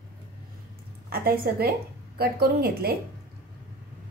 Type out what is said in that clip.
आता हे सगळे कट करून घेतले.